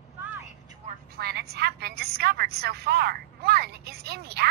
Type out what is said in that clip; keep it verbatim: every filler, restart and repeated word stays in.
Five dwarf planets have been discovered so far. One is in the